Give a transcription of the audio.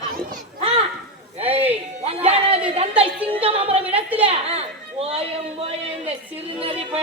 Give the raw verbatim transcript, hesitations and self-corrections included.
ஆ, ஏய், எனது தந்தை சிங்கம் அமரும் இடத்திலே ஆ. போயும் போய் இந்த சிறுநரி.